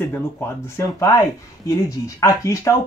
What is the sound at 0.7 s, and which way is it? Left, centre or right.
Speech, left.